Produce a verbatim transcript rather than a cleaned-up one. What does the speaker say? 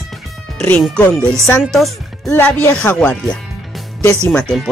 Rincón del Santos, La Vieja Guardia, décima temporada.